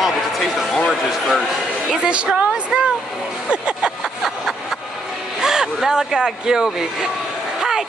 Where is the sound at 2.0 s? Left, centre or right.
Right.